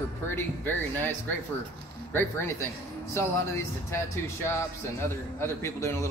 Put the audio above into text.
Pretty, very nice, great for anything. Sell a lot of these to tattoo shops and other people doing a little.